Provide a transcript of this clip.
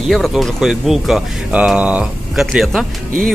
Евро, тоже ходит булка, котлета и